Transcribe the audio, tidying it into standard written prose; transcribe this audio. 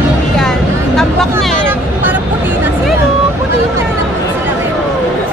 Yan. Tambak na eh. Parang puti na sila. Hello, puti na. Sila.